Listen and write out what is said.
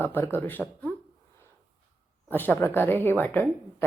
वापर करू शकता. अशा प्रकारे हे वाटण.